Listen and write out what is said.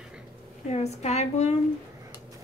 You have a Sky Bloom.